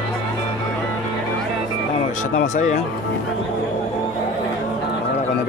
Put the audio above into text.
Vamos, que ya estamos ahí, ¿eh? Ahora cuando